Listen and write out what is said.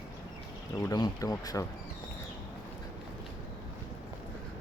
एवढं मोठं वर्कशॉप.